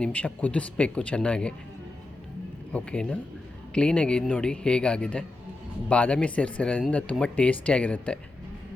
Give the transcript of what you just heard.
ನಿಮಿಷ ಕುದಿಸ್ಬೇಕು ಚೆನ್ನಾಗಿ, ಓಕೆನಾ? ಕ್ಲೀನಾಗಿ ಇದು ನೋಡಿ ಹೇಗಾಗಿದೆ. ಬಾದಾಮಿ ಸೇರಿಸಿರೋದ್ರಿಂದ ತುಂಬ ಟೇಸ್ಟಿಯಾಗಿರುತ್ತೆ.